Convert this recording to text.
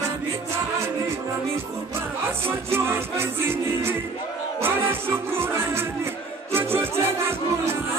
Mitaani na mifupa, asojua penzi nini wala shukurani, chochote nakula.